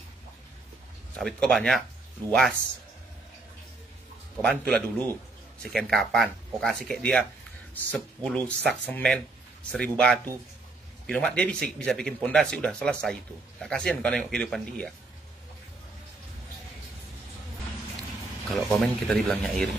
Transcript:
Sawit kau banyak, luas. Kau bantulah dulu, sekian kapan. Kau kasih kayak dia 10 sak semen, 1000 batu. Pinomat dia bisa bikin pondasi, udah selesai itu. Tak kasihan kau nengok kehidupan dia. Kalau komen kita dibilangnya iri.